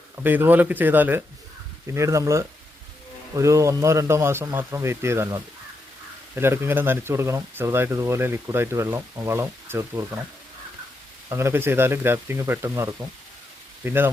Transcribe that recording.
അപ്പോൾ ഇതുപോലൊക്കെ ചെയ്താൽ പിന്നീട് നമ്മൾ ഒരു 1-2 മാസം മാത്രം വെയിറ്റ് ചെയ്താൽ മതി. ഇതിലിടയ്ക്ക് ഇങ്ങനെ നനച്ചു കൊടുക്കണം, ചെറുതായിട്ട് ഇതുപോലെ ലിക്വിഡായിട്ട് വളം ചേർത്ത് കൊടുക്കണം. അങ്ങനെയൊക്കെ ചെയ്താൽ ഗ്രാഫ്റ്റിങ് പെട്ടെന്ന് നടക്കും. പിന്നെ.